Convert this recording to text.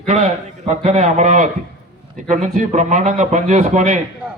ఇక్కడ పక్కనే అమరావతి, ఇక్కడ నుంచి బ్రహ్మాండంగా పనిచేసుకొని.